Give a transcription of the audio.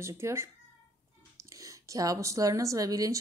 Gözüküyor. Kabuslarınız ve bilinç